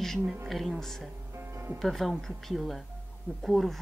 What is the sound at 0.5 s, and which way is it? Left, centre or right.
Speech, centre.